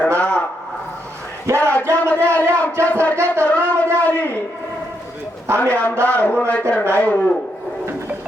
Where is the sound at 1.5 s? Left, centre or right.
Right.